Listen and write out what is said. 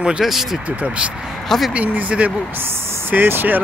Hoca street diyor tabii. Hafif İngilizce'de bu S şey.